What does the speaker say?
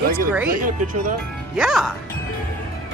It's great. Can I get a picture of that? Yeah.